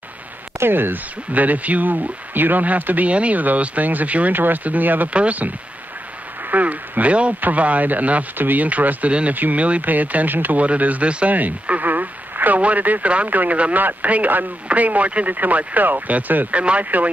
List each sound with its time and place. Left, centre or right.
0.6 s speech: right
6.5 s speech: right
10.6 s speech: right